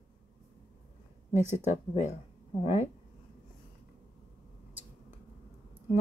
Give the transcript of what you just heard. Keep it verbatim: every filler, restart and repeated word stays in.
Mix it up well. All right.